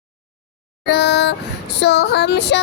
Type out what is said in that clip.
Soham.